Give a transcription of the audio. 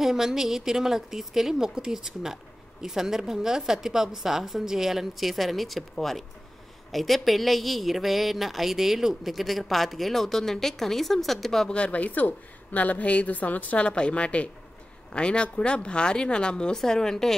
మంది తిరుమలకు తీసుకెళ్లి మొక్కు తీర్చుకున్నారు. ఈ సందర్భంగా సత్యబాబు సాహసం చేశారని చెప్పుకోవాలి. అయితే పెళ్ళయ్యి 25 ఏళ్ళు, దగ్గర దగ్గర 25 ఏళ్ళు అవుతుందంటే కనీసం సత్యబాబు గారి వయసు 45 సంవత్సరాల పైమాటే. అయినా కూడా భార్యను అలా మోసారు అంటే.